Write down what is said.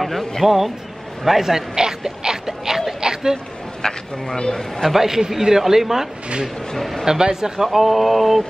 Want wij zijn echte, echte, echte, echte. Echte mannen. En wij geven iedereen alleen maar. En wij zeggen altijd.